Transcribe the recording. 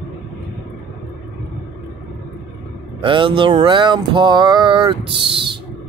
And the ramparts.